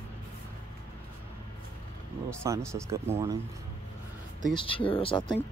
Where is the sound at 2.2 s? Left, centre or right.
Centre.